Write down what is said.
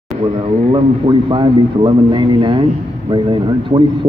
With 1145 beats 1199. Right lane 124.